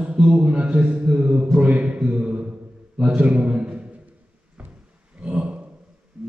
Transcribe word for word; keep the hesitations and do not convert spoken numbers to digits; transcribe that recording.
Tu în acest uh, proiect uh, la acel moment? Uh,